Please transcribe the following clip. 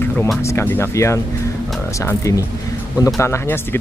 Rumah Skandinavian saat ini. Untuk tanahnya sedikit.